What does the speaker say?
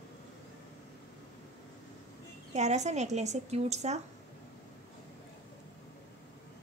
प्यारा सा नेकलेस है, क्यूट सा।